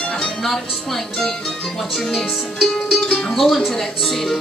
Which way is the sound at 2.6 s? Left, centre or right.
Centre.